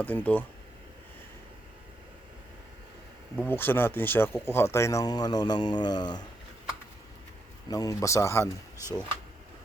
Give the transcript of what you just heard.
Natin to. Bubuksan natin siya. Kukuha tayo ng ano ng basahan. So